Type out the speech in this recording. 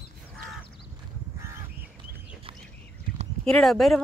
இருடா பைரவா.